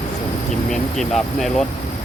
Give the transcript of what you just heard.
ส่งกลิ่นเหม็นกลิ่นอับในรถ